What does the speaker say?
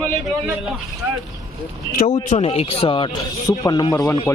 1461, super number 1.